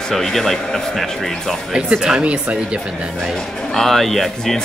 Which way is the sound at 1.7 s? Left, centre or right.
Centre.